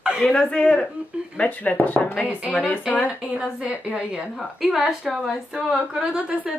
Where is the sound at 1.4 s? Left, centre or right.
Left.